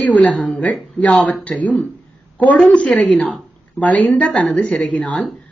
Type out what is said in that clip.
உலகங்கள் யாவற்றையும் கொடும் சிறகினால், வளைந்த தனது சிறகினால்.